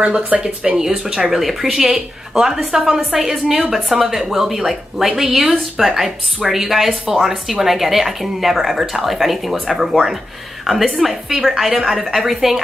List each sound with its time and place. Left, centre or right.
0.3 s speech: right
0.7 s a woman's voice: centre